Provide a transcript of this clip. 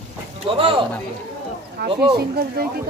Half finger.